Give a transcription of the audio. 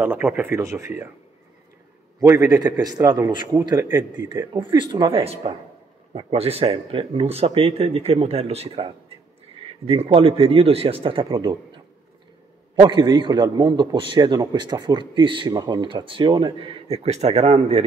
La propria filosofia. Voi vedete per strada uno scooter e dite: ho visto una Vespa, ma quasi sempre non sapete di che modello si tratti ed in quale periodo sia stata prodotta. Pochi veicoli al mondo possiedono questa fortissima connotazione e questa grande